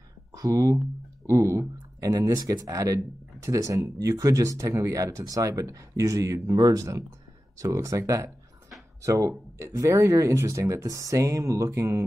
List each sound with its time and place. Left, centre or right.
0.3 s speech: right